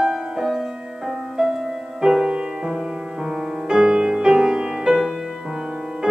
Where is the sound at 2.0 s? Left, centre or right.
Centre.